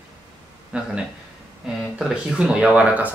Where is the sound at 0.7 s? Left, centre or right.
Centre.